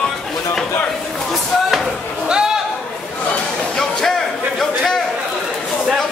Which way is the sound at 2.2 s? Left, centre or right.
Centre.